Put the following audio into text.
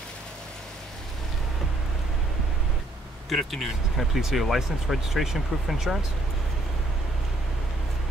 Good afternoon. Can I please see your license, registration, proof of insurance?